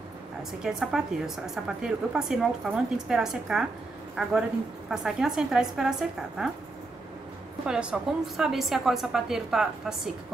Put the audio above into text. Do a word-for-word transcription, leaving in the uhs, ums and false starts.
Essa aqui é de sapateiro. Sapateiro, eu passei no alto-falante, tem que esperar secar. Agora tem que passar aqui na central e esperar secar, tá? Olha só, como saber se a cola de sapateiro tá, tá seca?